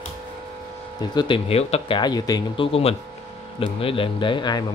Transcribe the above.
Thì cứ tìm hiểu tất cả về tiền trong túi của mình, đừng để ai mà.